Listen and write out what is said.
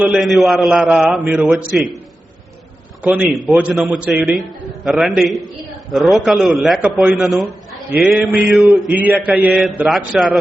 లేని వారలారా, మీరు వచ్చి కొని భోజనము చేయుడి. రండి, రోకలు లేకపోయినను ఏమియు ఇయ్యకయే ద్రాక్ష.